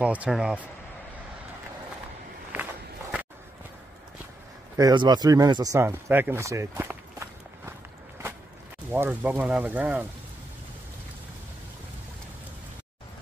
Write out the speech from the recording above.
Falls turn off. Okay, that was about 3 minutes of sun. Back in the shade. Water's bubbling out of the ground.